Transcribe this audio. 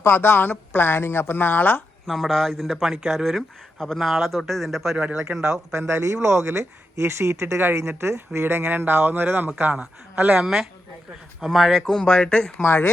അപ്പോൾ അതാണ് പ്ലാനിങ്. അപ്പം നാളെ നമ്മുടെ ഇതിന്റെ പണിക്കാർ വരും. അപ്പം നാളെ തൊട്ട് ഇതിന്റെ പരിപാടികളൊക്കെ ഉണ്ടാവും. അപ്പോൾ എന്തായാലും ഈ വ്ളോഗിൽ ഈ ഷീറ്റിട്ട് കഴിഞ്ഞിട്ട് വീട് എങ്ങനെ ഉണ്ടാവുമെന്ന് വരെ നമുക്ക് കാണാം, അല്ലേ അമ്മേ? മഴയ്ക്ക് മുമ്പായിട്ട്, മഴ.